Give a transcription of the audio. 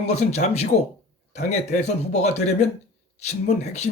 것은 잠시고 당의 대선 후보가 되려면 친문 핵심.